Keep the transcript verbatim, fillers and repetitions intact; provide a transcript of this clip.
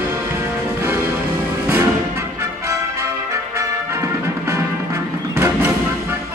(no speech)